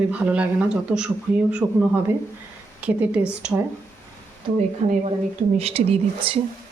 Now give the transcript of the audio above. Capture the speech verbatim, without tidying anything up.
ভালো লাগে না, যত শুকিয়েও শুকনো হবে খেতে টেস্ট হয়। তো এখানে এবার আমি একটু মিষ্টি দিয়ে দিচ্ছি।